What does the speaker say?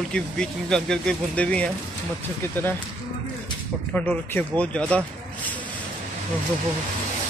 के बीच में हल्के हल्के बूंदे भी हैं मच्छर की तरह, और ठंड हो रखी है बहुत ज़्यादा।